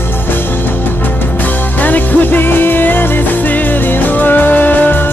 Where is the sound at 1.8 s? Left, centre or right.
Left.